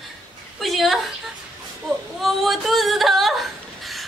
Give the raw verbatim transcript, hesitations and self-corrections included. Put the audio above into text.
不行，我我我肚子疼。